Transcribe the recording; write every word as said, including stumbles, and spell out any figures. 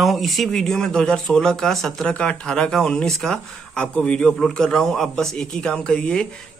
इसी वीडियो में दो हज़ार सोलह का, सत्रह का, अठारह का, उन्नीस का आपको वीडियो अपलोड कर रहा हूं। आप बस एक ही काम करिए।